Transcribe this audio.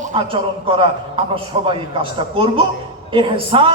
আচরণ করা। আমরা সবাই এই কাজটা করব। এহসান।